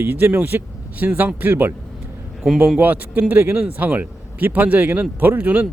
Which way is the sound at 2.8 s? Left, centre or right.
Right.